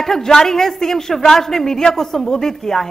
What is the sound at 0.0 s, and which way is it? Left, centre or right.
Speech, centre.